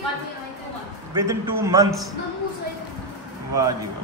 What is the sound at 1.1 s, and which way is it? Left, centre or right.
Speech, centre.